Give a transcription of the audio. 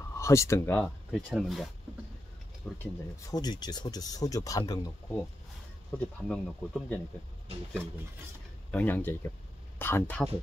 하시든가, 그렇지 않으면 이제 이렇게 이제 소주 있지, 소주 반병 넣고 좀 전에 그 영양제 이렇게 반 타서.